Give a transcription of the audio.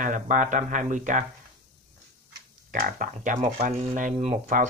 Là 320k. Cả tặng cho một anh em một phao.